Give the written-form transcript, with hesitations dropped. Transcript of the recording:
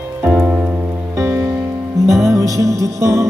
แม้ว่าฉันจะต้อง